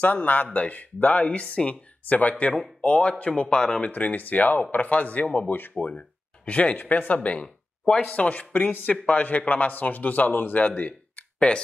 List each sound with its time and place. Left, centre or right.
0.0 s speech: left; by 3.8 s centre
3.8 s speech: left
5.5 s speech: left
5.9 s speech: left
7.4 s a sound: centre
8.1 s speech: left
10.7 s a sound: left